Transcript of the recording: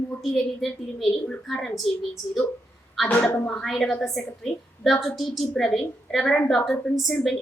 മോത്തി രവീന്ദ്രൻ തിരുമേനി ഉദ്ഘാടനം ചെയ്യുകയും ചെയ്തു. അതോടൊപ്പം മഹായിടവക secretary doctor T T Praveen, reverend doctor Prinson Ben.